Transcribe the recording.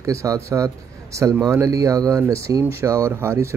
के साथ साथ सलमान अली आगा, नसीम शाह और हारिस।